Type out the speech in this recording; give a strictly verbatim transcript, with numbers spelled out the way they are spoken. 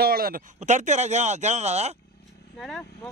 తడితే రా జనం జనం రాదా?